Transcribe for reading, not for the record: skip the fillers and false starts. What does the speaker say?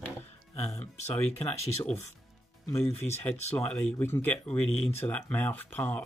So he can actually sort of move his head slightly. We can get really into that mouth part.